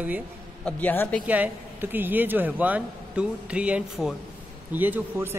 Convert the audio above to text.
हुई है। अब यहाँ पे क्या है तो कि ये जो है 1 2 3 एंड 4, ये जो 4।